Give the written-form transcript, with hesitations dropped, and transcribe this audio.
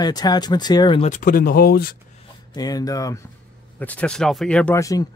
Attachments here, and let's put in the hose and let's test it out for airbrushing.